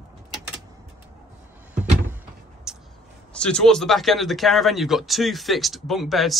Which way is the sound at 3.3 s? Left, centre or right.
Centre.